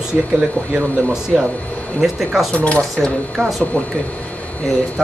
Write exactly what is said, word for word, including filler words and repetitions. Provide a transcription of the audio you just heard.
Si es que le cogieron demasiado. En este caso no va a ser el caso porque eh, está